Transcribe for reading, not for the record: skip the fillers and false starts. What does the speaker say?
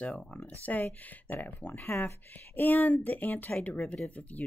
So I'm going to say that I have 1/2, and the antiderivative of u